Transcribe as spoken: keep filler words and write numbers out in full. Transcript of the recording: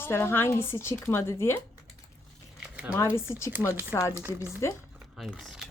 Hangisi çıkmadı diye. Evet. Mavisi çıkmadı sadece bizde. Hangisi?